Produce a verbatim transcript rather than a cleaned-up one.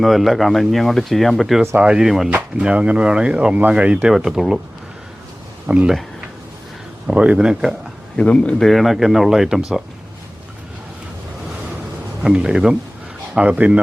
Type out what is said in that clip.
ചെയ്യുന്നതല്ല, കാരണം ഇനി അങ്ങോട്ട് ചെയ്യാൻ പറ്റിയൊരു സാഹചര്യമല്ല. ഞാൻ അങ്ങനെ വേണമെങ്കിൽ റമദാൻ കഴിഞ്ഞിട്ടേ പറ്റത്തുള്ളൂ, അല്ലേ? അപ്പോൾ ഇതിനൊക്കെ ഇതും ഇതേണൊക്കെ തന്നെ ഉള്ള ഐറ്റംസാണ്, കണ്ടില്ലേ? ഇതും അകത്ത് ഇന്ന.